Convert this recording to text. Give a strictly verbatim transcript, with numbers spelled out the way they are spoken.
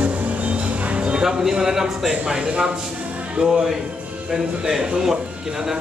สวัสดีครับวันนี้มาแนะนำ stage ใหม่นะครับ โดยเป็น stage ทั้งหมดกี่นัดนะ